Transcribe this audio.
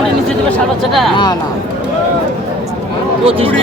নিচে দেবে ষাঁড় বাচ্চাটা? না না। 25।